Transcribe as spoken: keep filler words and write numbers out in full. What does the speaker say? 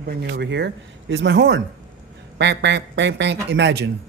Bring you over here is my horn. Bang, bang, bang, bang. Imagine.